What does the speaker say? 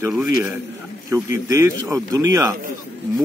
जरूरी है, क्योंकि देश और दुनिया।